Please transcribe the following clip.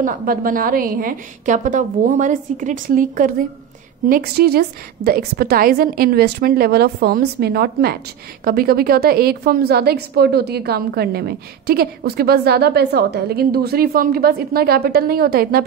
बना रहे हैं, क्या पता वो हमारे सीक्रेट्स लीक कर दें। Next cheese is the expertise and investment level of firms may not match. कभी कभी क्या होता है, एक फर्म ज़्यादा एक्सपर्ट होती है काम करने में, ठीक है, उसके पास ज़्यादा पैसा होता है, लेकिन दूसरी फर्म के पास इतना कैपिटल नहीं होता है, इतना।